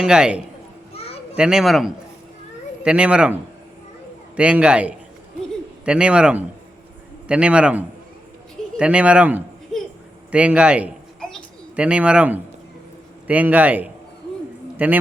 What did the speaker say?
தேங்காய், தென்னை மரம், தென்னை மரம், தேங்காய், தென்னை மரம், தென்னை மரம், தென்னை மரம், தேங்காய், தென்னை மரம், தேங்காய், தென்னை.